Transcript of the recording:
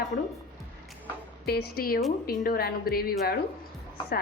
આપણું ટેસ્ટી એવું ટિંડોરાનું ગ્રેવીવાળું શાક.